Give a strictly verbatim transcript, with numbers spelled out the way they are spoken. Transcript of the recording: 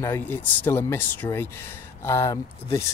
Know, it's still a mystery. Um, this